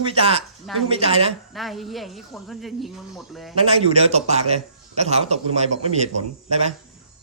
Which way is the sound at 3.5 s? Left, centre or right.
Centre.